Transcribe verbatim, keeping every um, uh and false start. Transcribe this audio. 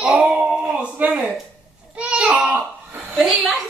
Oh, smell it. Ah. But he likes.